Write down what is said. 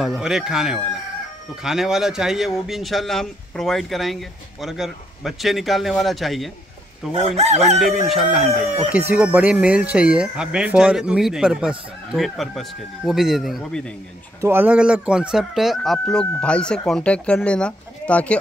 और एक खाने वाला। तो खाने वाला चाहिए वो भी इंशाल्लाह हम प्रोवाइड कराएंगे, और अगर बच्चे निकालने वाला चाहिए तो वो अंडे भी इंशाल्लाह हम देंगे। और किसी को बड़े मेल चाहिए, हाँ, मेल चाहिए तो भी for meet purpose, तो मीट पर्पस के लिए वो भी दे देंगे, वो भी देंगे इंशाल्लाह। तो अलग अलग कॉन्सेप्ट है, आप लोग भाई से कांटेक्ट कर लेना ताकि।